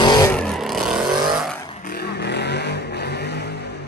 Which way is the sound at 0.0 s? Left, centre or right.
Centre.